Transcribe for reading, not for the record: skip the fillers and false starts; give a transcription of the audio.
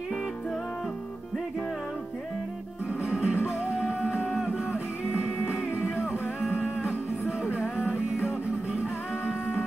と願うけれど、希望の色は空色。